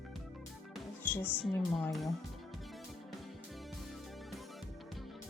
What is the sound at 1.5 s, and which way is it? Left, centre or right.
Speech, centre.